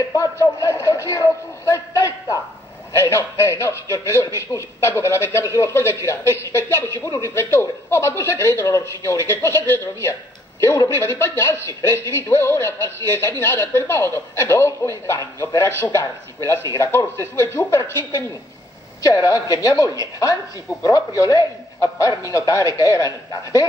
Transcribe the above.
Faccia un lento giro su se stessa. No, signor Pretore, mi scusi, tanto che la mettiamo sullo scoglio a girare. Eh sì, mettiamoci pure un riflettore. Oh, ma cosa credono loro signori? Che cosa credono via? Che uno prima di bagnarsi resti lì 2 ore a farsi esaminare a quel modo. Dopo il bagno, per asciugarsi quella sera, corse su e giù per 5 minuti. C'era anche mia moglie, anzi fu proprio lei a farmi notare che era nuda.